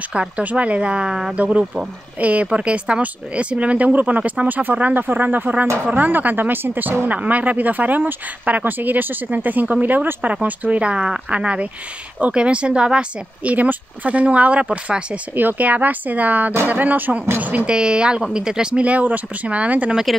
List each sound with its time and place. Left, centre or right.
0.4 s speech: right
1.3 s speech: right
15.3 s speech: right
17.6 s speech: centre